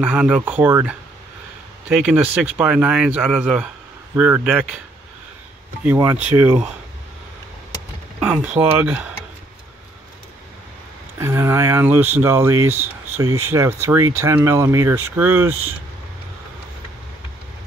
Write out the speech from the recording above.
Honda Accord, taking the 6x9s out of the rear deck, you want to unplug, and then I unloosened all these, so you should have three 10 millimeter screws.